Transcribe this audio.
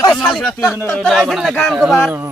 ওই শালি, তোর আইছিল না গান কবার।